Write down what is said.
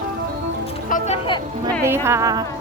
เขาจะเห็น สวัสดีค่ะ